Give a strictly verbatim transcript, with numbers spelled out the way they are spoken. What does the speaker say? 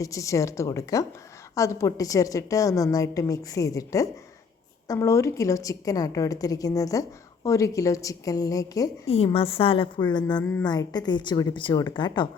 പൊട്ടിച്ച് ചേർത്ത് കൊടുക്കുക. അത് പൊട്ടിച്ചേർത്തിട്ട് അത് നന്നായിട്ട് മിക്സ് ചെയ്തിട്ട് നമ്മൾ ഒരു കിലോ ചിക്കനാട്ടോ എടുത്തിരിക്കുന്നത്. ഒരു കിലോ ചിക്കനിലേക്ക് ഈ മസാല ഫുള്ള് നന്നായിട്ട് തേച്ച് പിടിപ്പിച്ച് കൊടുക്കുക കേട്ടോ.